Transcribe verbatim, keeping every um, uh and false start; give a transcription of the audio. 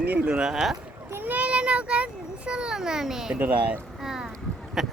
নিয়ে এলো না, হ্যাঁ? তিনি এলে নৌকা চললো না নে। এটা রায়। হ্যাঁ।